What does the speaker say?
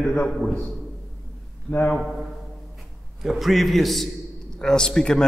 Ended up with. Now, a previous speaker.